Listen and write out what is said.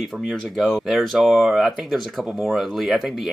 from years ago. There's our, I think there's a couple more Elite. I think the